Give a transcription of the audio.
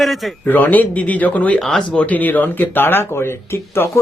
রনের দিদি যখন ওই আঁশ বটি নিয়ে রনকে তাড়া করে, ঠিক তখন।